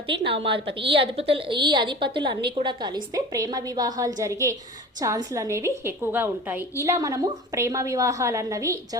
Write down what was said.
నవమాధిపతి, ఈ అధిపతులు అన్నీ కూడా కలిస్తే ప్రేమ వివాహాలు జరిగే ఛాన్సులు అనేవి ఎక్కువగా ఉంటాయి. ఇలా మనము ప్రేమ వివాహాలు అన్నవి